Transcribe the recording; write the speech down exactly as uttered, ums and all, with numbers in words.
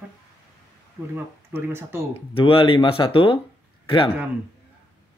dua lima, dua lima satu. dua lima satu gram. Gram.